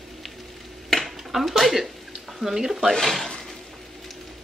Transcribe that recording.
I'm gonna plate it. Let me get a plate.